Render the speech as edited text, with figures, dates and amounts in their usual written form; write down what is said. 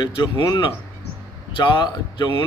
جون